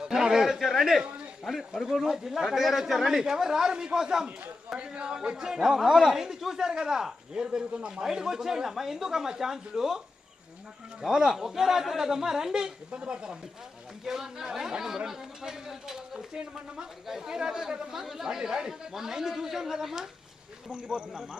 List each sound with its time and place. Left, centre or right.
0.0 s a sound: centre
1.5 s speech: centre
4.8 s speech: right
8.0 s speech: centre
11.0 s speech: centre
14.0 s speech: centre